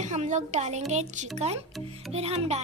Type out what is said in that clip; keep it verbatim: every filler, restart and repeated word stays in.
हम लोग डालेंगे चिकन, फिर हम डाल।